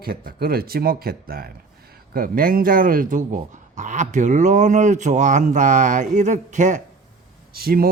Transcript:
그를 지목했다. 그 맹자를 두고 아, 변론을 좋아한다 이렇게.